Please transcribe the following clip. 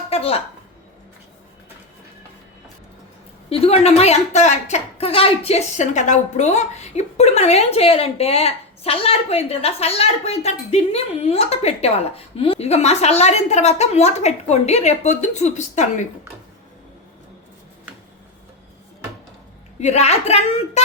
అక్కర్లా. ఇదిగోండమ్మా, ఎంత చక్కగా ఇచ్చేసాను కదా. ఇప్పుడు మనం ఏం చేయాలంటే, చల్లారిపోయింది కదా, చల్లారిపోయిన తర్వాత దీన్ని మూత పెట్టేవాళ్ళ. ఇదిగో మా చల్లారిన తర్వాత మూత పెట్టుకోండి. రేపు పొద్దున్న చూపిస్తాను మీకు. ఇది రాత్రంతా.